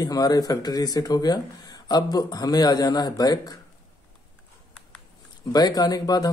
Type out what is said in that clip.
हमारा factory reset हो गया। अब हमें आ जाना है बैक। बैक आने के बाद।